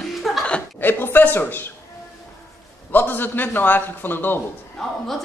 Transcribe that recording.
Hey professors, wat is het nut nou eigenlijk van een robot? Nou, omdat